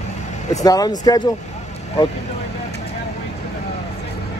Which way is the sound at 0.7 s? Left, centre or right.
Centre.